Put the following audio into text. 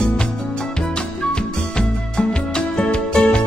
(no speech)